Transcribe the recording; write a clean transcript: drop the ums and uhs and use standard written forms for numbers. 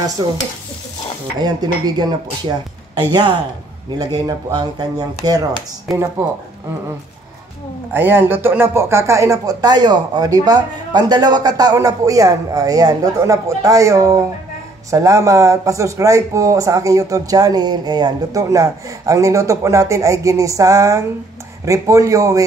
Aso. Ayan, tinubigan na po siya. Ayan, nilagay na po ang kanyang carrots. Ayan na po. Ayan, luto na po. Kakain na po tayo. O, di ba? Pandalawa katao na po yan. Ayan, luto na po tayo. Salamat. Pa-subscribe po sa aking YouTube channel. Ayan, luto na. Ang niluto po natin ay ginisang repolyo.